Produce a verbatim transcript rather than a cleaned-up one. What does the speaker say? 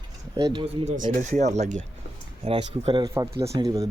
এটা সিয়ার লাগিয়া রাইস কুকারের ফাটলে সিঁড়ি।